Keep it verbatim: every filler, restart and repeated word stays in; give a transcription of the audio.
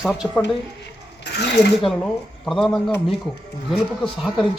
Sir చెప్పండి, ఈ ఎన్నికలలో ప్రధానంగా మీకు గెలుపుకు సహకరించిన.